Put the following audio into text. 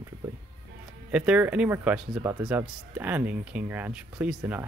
Comfortably. If there are any more questions about this outstanding King Ranch, please do not